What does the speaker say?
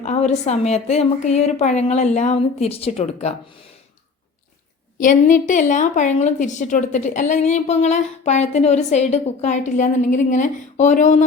ആ ഒരു സമയത്ത് നമുക്ക് ഈ ഒരു പഴങ്ങളെല്ലാം ഒന്ന് തിരിച്ചിട്ട് കൊടുക്കാം. എന്നിട്ട് എല്ലാ പഴങ്ങളും തിരിച്ചിട്ട് കൊടുത്തിട്ട്, അല്ല ഇനിയിപ്പോൾ നിങ്ങളെ പഴത്തിന്റെ ഒരു സൈഡ് കുക്കായിട്ടില്ല എന്നുണ്ടെങ്കിൽ ഇങ്ങനെ ഓരോന്ന്.